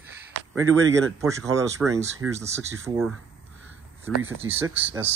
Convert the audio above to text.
Randy Wade again at Porsche Colorado Springs. Here's the 64 356 S.